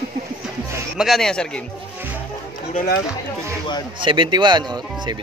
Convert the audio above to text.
Magkano yan, Sir Kim? Mura lang, 21. 71, oh, 71.